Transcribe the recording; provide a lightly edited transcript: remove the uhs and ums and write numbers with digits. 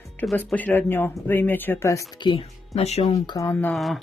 Czy bezpośrednio wyjmiecie pestki nasionka na